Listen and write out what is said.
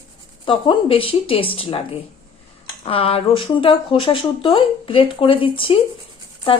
তখন বেশি টেস্ট লাগে। আর রসুনটাও খোসা শুদ্ধই গ্রেট করে দিচ্ছি। তার।